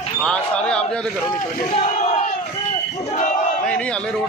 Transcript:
हाँ, सारे आप घरों निकल गए। नहीं, हाले रोड।